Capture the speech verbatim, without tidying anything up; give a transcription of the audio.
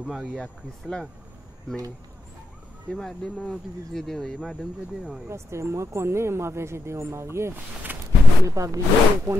Marye ak Kris la, men e madanm an pitit Gédéon, e madanm Gédéon. Pastè, mwen konnen mwen avè Gédéon marye, men pa bliye ou konnen.